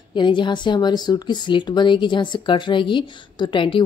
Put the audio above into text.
यानी जहाँ से हमारे सूट की स्लिट बनेगी, जहाँ से कट रहेगी, तो 21।